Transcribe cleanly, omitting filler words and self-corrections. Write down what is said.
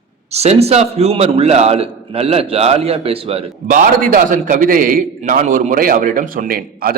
Sense of humour உள்ள ஆளு, நல்லா ஜாலியா பேசுவாரு. பாரதிதாசன் கவிதையை நான் ஒரு முறை அவரிடம் சொன்னேன்.